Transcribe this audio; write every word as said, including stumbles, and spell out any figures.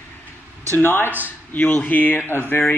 Tonight, you will hear a very